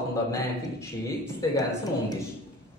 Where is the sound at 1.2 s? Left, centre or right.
Centre.